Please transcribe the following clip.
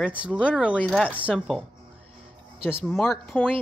It's literally that simple. Just mark points.